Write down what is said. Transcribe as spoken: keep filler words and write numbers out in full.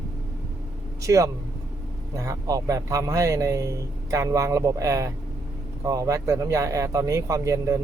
เชื่อม นะฮะออกแบบทำให้ในการวางระบบแอร์ ก็แว็กเติมน้ำยาแอร์ตอนนี้ความเย็นเดิน